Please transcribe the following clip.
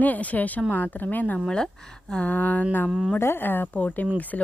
ശേഷം മാത്രമേ നമ്മൾ നമ്മുടെ പോട്ടി മിക്സിൽ.